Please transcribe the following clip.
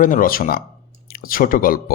রচনা, ছোট গল্প।